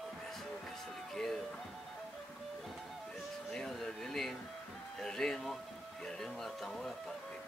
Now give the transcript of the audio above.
Que se le quiere, el sonido del violín, el ritmo y el ritmo de la tambora para que.